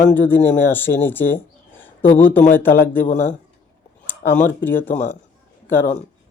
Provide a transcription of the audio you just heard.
যদি নেমে আসে নিচে, তবু তোমায় তালাক দেব না আমার প্রিয়তমা, কারণ।